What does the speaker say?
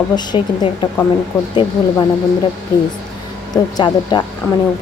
অবশ্যই কিন্তু একটা কমেন্ট করতে ভুলবা না বন্ধুরা, প্লিজ। তো চাদরটা মানে।